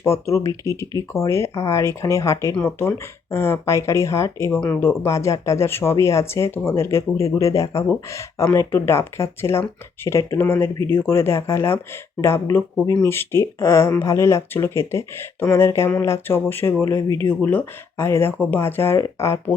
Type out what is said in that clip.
পত্র বিক্রি টিক্রি করে। আর এখানে হাটের মতন পাইকারি হাট এবং বাজার টাজার সবই আছে। তোমাদেরকে ঘুরে ঘুরে দেখাবো। আমরা একটু ডাব খাচ্ছিলাম, সেটা একটু তোমাদের ভিডিও করে দেখালাম। ডাবগুলো খুবই মিষ্টি, ভালোই লাগছিলো খেতে। তোমাদের কেমন লাগছে অবশ্যই বলবে ভিডিওগুলো। আর এ দেখো বাজার আর।